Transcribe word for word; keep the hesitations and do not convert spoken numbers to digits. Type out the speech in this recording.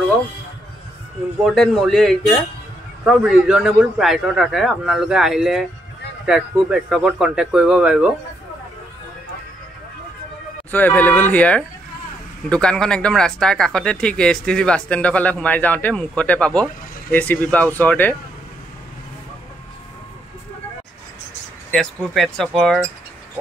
আপোনালোকক ইম্পৰ্টেণ্ট মলি আহিছে, চব ৰিজনেবল প্ৰাইচত আছে। আপোনালোকে আহিলে তেজপুৰ পেট শ্বপত কণ্টেক্ট কৰিব পাৰিব। চ' এভেইলেবল হিয়াৰ। দোকানখন একদম ৰাস্তাৰ কাষতে, ঠিক S T C bus ষ্টেণ্ডৰ ফালে সোমাই যাওঁতে মুখতে পাব, এ চি বি পৰা ওচৰতে। তেজপুৰ পেট শ্বপৰ।